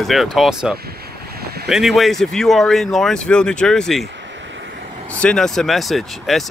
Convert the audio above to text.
They're a toss-up. But anyways, if you are in Lawrenceville, New Jersey, send us a message,